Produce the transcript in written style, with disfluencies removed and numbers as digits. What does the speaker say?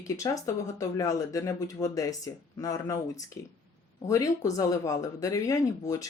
Які часто виготовляли де-небудь в Одесі, на Арнаутській. Горілку заливали в дерев'яні бочки.